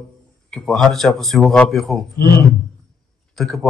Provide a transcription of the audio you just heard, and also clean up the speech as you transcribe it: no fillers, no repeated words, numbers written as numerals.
که په هر چا پسې وغاپې خو ته که په.